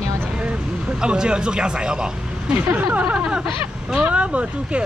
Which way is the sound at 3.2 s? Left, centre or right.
Centre.